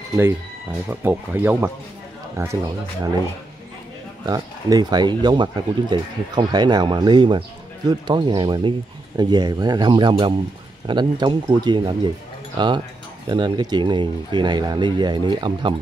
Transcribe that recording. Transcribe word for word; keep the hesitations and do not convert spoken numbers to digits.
Ni phải bắt buộc phải giấu mặt. À xin lỗi là Ni đó, Ni phải giấu mặt cô chú anh chị, không thể nào mà Ni mà cứ tối ngày mà Ni về phải rầm rầm rầm đánh trống cua chiên làm gì đó. Cho nên cái chuyện này kỳ này là Ni về Ni âm thầm.